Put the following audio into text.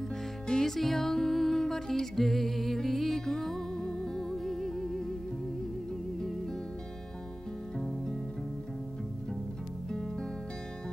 He's young, but he's daily growing.